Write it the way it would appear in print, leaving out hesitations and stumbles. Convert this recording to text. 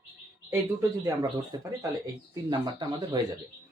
এই দুটো যদি আমরা ধরতে পারি তাহলে এই 3 নাম্বারটা আমাদের হয়ে যাবে।